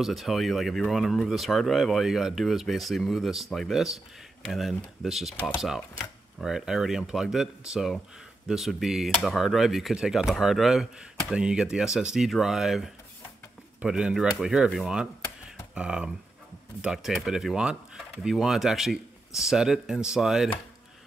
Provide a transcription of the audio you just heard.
That tell you, like, if you want to remove this hard drive, all you got to do is basically move this like this, and then this just pops out. All right, I already unplugged it, so this would be the hard drive. You could take out the hard drive, then you get the SSD drive, put it in directly here if you want. Duct tape it if you want. If you want to actually set it inside